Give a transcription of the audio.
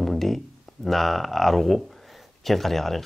Mundi na a roxo, ken xadi yaxaren.